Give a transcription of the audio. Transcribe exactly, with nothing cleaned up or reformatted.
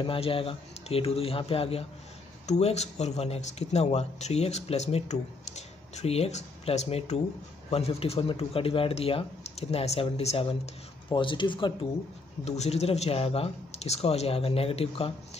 में आ जाएगा, तो ये टू तो यहाँ पे आ गया। टू एक्स और वन एक्स कितना हुआ, three x plus में to, three x plus में to, one fifty four में टू का डिवाइड दिया कितना है seventy seven. Positive का टू दूसरी तरफ जाएगा, किसका हो जाएगा नेगेटिव का।